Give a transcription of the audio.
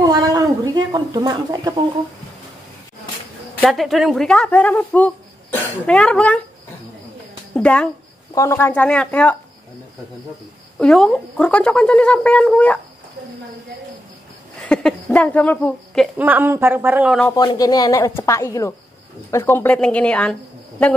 Lanang nang mburi ki kon do maem saiki apa engko? Lah tek do ning mburi kabeh ora mlebu. Ning ngarep lho, Kang. Ndang, kono kancane akeh kok. Ya wong gur kanca-kancane sampean kuwi ya. Ndang do mlebu. Gek maem bareng-bareng ono apa ning kene enek wis cepaki iki lho. Wis komplit ning kene an. Ndang.